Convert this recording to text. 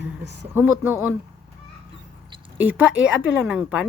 Humot noon. Ipa, iabi lang ng pan.